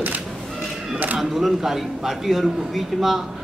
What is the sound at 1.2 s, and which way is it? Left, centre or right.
A man's voice, centre.